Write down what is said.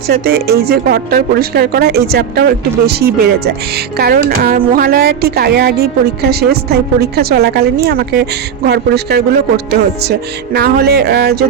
সাথে এই যে ঘরটার পরিষ্কার করা, এই চাপটাও একটু বেশিই বেড়ে যায়। কারণ মহালয়ার ঠিক আগে আগেই পরীক্ষা শেষ, তাই পরীক্ষা চলাকালীনই আমাকে ঘর পরিষ্কারগুলো করতে হচ্ছে। না হলে যদি